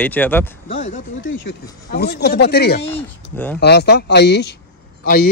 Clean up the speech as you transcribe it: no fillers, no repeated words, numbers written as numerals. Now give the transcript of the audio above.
Aici i-a dat? Da, i-a dat, uite aici, uite. Am vrut să scoată bateria. Da. Asta, aici, aici.